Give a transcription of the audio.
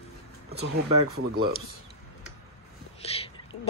It's a whole bag full of gloves.